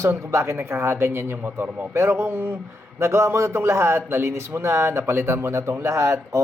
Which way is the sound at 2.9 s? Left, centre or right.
Right.